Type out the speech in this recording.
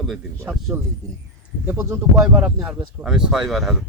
দিন বয়স। 47 দিন। এ পর্যন্ত কয়বার আপনি হারভেস্ট করছেন? আমি 6 বার।